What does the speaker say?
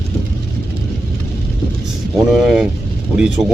오늘 우리 조공.